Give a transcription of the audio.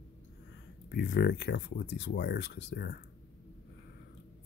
Be very careful with these wires because they're